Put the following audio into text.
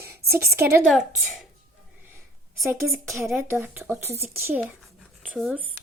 8 kere 4. 8 kere 4 32. 30.